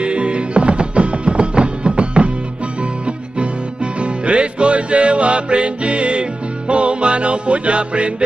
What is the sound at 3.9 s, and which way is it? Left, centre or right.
Music, right.